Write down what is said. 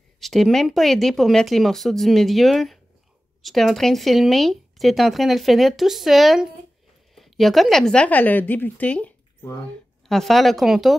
Je t'ai même pas aidé pour mettre les morceaux du milieu. J'étais en train de filmer. Tu es en train de le finir tout seul. Il y a comme de la misère à le débuter. Ouais. À faire le contour.